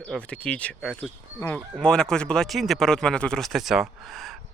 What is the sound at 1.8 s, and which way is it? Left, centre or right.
Speech, centre.